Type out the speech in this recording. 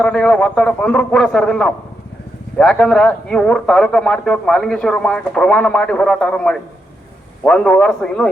ಒತ್ತಡ ಬಂದರೂ ಕೂಡ ಸರದಿಲ್ಲ ನಾವು. ಯಾಕಂದ್ರೆ ಈ ಊರು ತಾಲೂಕ ಮಾಡ್ತೇವೆ, ಮಹಾಲಿಂಗೇಶ್ವರ ಪ್ರಮಾಣ ಮಾಡಿ ಹೋರಾಟ ಆರಂಭ ಮಾಡಿ ಒಂದು ವರ್ಷ ಇನ್ನೂ.